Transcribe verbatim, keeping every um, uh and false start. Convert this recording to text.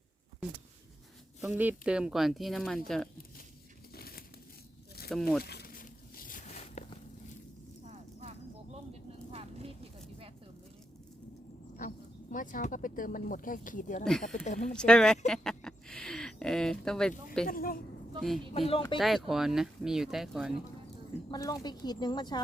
ต้องรีบเติมก่อนที่น้ำมันจะ จะหมด ถ้าถ้ามันบกลงนิดนึงค่ะมันมีที่ก็สิแวะเติมเลยเด้ เมื่อเช้าก็ไปเติมมันหมดแค่ขีดเดียวแล้วก็ไปเติมให้มันเต็ม ใช่ไหม เออ ต้องไปไป มันลง นี่ มันลงไป ใต้ขอนนะ มีอยู่ใต้ขอนนี่ มันลงไปขีดหนึ่งเมื่อเช้า